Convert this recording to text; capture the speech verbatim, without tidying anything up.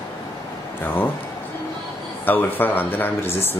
اهو أول فرع عندنا عامل resistance.